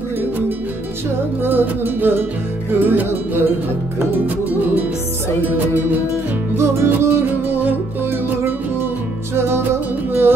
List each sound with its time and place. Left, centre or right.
1.4 s music: right
5.4 s music: right
6.5 s music: right
9.3 s music: right